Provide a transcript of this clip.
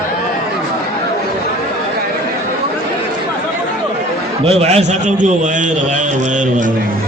ભાઈ, wire સાચવજો, wire, wire, wire, wire.